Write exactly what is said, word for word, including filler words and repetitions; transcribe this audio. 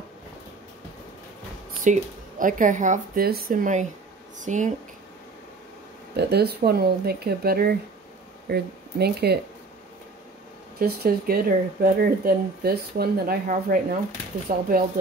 See, like I have this in my sink, but this one will make it better, or make it just as good or better than this one that I have right now, because I'll be able to.